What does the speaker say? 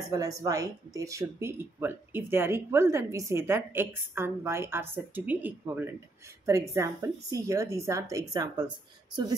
As well as y, they should be equal. If they are equal, then we say that x and y are said to be equivalent. For example, see here, these are the examples. So this